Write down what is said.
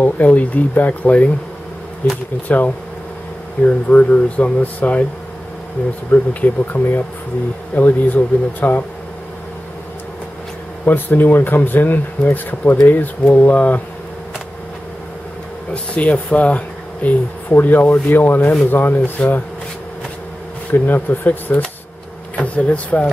LED backlighting. As you can tell, your inverter is on this side. There's the ribbon cable coming up for the LEDs will be in the top. Once the new one comes in the next couple of days, we'll see if a $40 deal on Amazon is good enough to fix this, because it is fast.